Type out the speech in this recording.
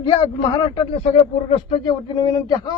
या महाराष्ट्रातले सगळ्या पूरग्रस्ताच्या वतीने विनंती हा.